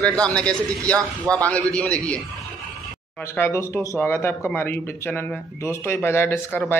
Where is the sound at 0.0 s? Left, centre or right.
Centre.